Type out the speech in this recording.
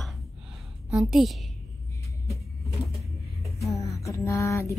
Nanti. Nah, karena di